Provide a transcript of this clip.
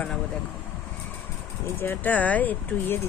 বানাবো। দেখো এই জায়গাটায় একটু ইয়ে।